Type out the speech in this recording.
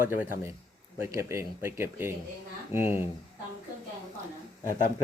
จะไปทำเอง ไปเก็บเอง ไปเก็บเอง เองนะ อืม ตำเครื่องแกงไว้ก่อนนะ ตาม